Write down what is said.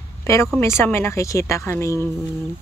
Pero kung minsan may nakikita kaming